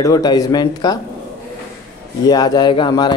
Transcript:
Advertisement का। ये आ जाएगा हमारा।